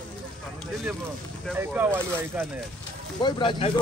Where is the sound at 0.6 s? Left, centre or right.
Centre.